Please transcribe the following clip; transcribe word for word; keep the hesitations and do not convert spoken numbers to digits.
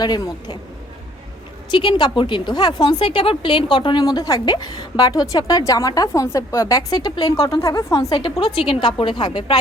কালারের মধ্যে চিকেন কাপড় কিন্তু, হ্যাঁ। ফ্রন্ট সাইডটা আবার প্লেন কটনের মধ্যে থাকবে, বাট হচ্ছে আপনার জামাটা front side, back সাইডটা প্লেন কটন থাকবে, ফ্রন্ট সাইডটা পুরো চিকেন কাপড়ে থাকবে। প্রাইস।